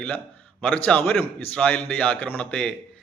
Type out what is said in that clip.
മറിച്ച് അവരും ഇസ്രായേലിന്റെ ഈ ആക്രമണത്തെ